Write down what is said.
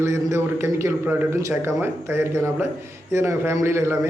இதில் எந்த ஒரு கெமிக்கல் ப்ராடக்ட்டும் சேர்க்காம தயாரிக்கிறனால இதை நாங்கள் ஃபேமிலியில் எல்லாமே.